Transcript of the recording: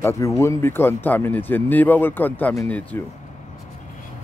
That we wouldn't be contaminated. Your neighbor will contaminate you.